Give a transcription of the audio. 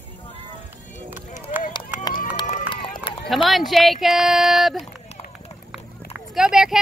Come on, Jacob. Let's go, Bearcats.